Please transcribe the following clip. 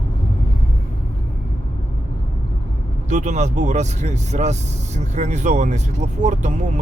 Тут у нас був розсинхронізований світлофор, тому ми